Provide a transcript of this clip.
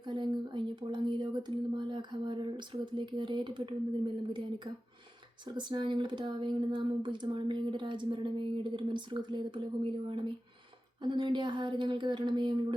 കാലം കഴിഞ്ഞപ്പോൾ അങ്ങ് ഈ ലോകത്തിൽ നിന്ന് മാലാഖമാർ സ്വർഗത്തിലേക്ക് കരയേറ്റപ്പെട്ടു എന്നതിന്മേൽ നമുക്ക് ധ്യാനിക്കാം. സ്വർഗ്ഗസ്ഥനായ ഞങ്ങളുടെ പിതാവേ, അങ്ങയുടെ നാമം പൂജിതമാണമേ. അങ്ങയുടെ രാജ്യം വരണമേ. അങ്ങയുടെ തിരുമനസ്സ് സ്വർഗ്ഗത്തിലേതുപോലെ ഭൂമിയിലുമാകണമേ. അന്നു വേണ്ടിയ ആഹാരം ഞങ്ങൾക്ക് തരണമേ. ഞങ്ങളോട്